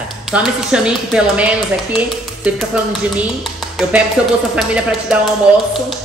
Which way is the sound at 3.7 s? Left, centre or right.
Centre.